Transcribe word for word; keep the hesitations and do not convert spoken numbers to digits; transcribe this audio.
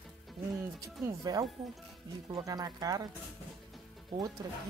Um tipo um velcro de colocar na cara. Outro aqui.